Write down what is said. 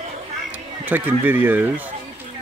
I'm taking videos.